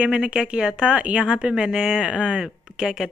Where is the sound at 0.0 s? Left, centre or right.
Centre.